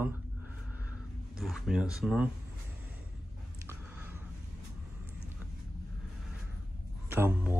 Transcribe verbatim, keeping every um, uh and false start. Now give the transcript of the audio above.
Двухместно. Там.